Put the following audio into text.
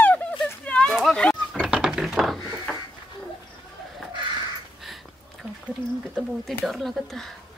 का करी, हमके तो बहुत ही डर लगता।